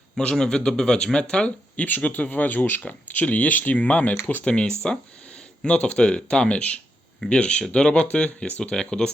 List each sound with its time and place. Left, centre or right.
0.2 s speech: centre
1.5 s speech: left
3.1 s speech: left
8.7 s speech: centre